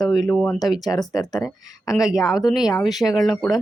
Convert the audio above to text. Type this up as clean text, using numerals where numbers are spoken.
ಇಲ್ಲವೋ ಅಂತ ವಿಚಾರಿಸ್ತಾ ಇರ್ತಾರೆ. ಹಂಗಾಗಿ ಯಾವುದನ್ನು ಯಾವ ವಿಷಯಗಳನ್ನ ಕೂಡ.